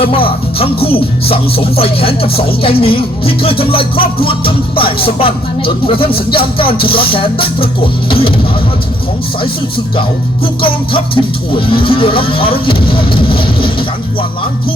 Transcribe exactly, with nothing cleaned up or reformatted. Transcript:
มาศทั้งคู่สั่งสมไฟแค้นกับสองแก๊งนี้ ที่เคยทำลายครอบครัวจนแตกสะบั้นจนกระทั่งสัญญาณการชำระแค้นได้ปรากฏด้วยการมาถึงของสายสืบสุดเก๋าผู้กองทัพทิมทวย ที่ได้รับภารกิจในการกวาดล้างผู้